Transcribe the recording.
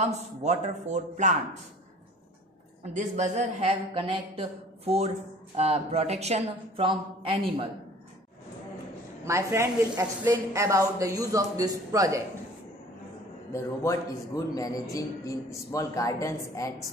Pumps water for plants. This buzzer have connect for protection from animal. My friend will explain about the use of this project. The robot is good managing in small gardens and